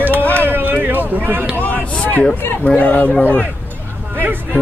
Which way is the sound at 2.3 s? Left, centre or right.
Left.